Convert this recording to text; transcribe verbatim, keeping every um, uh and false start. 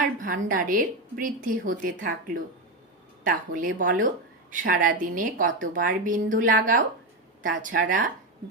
ভাণ্ডারের বৃদ্ধি হতে থাকলো। তাহলে বলো, সারাদিনে কতবার বিন্দু লাগাও? তাছাড়া।